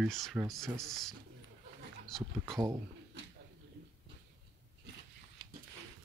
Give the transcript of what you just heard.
Celsius. Super cold.